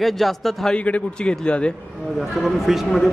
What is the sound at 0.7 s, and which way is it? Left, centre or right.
A man's voice, centre.